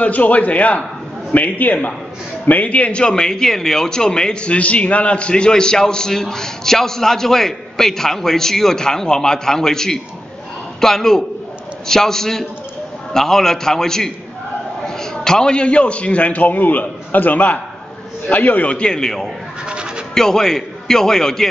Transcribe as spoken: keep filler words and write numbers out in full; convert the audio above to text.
就会怎样？没电嘛，没电就没电流，就没磁性，那那磁力就会消失，消失它就会被弹回去，又有弹簧把它弹回去，断路消失，然后呢弹回去，弹回去又形成通路了，那怎么办？它又有电流，又会又会有电。